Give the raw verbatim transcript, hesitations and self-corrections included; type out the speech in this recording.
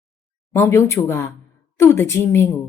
မောင်ပြုံးချိုကသူ့သူကြီးမင်းကို။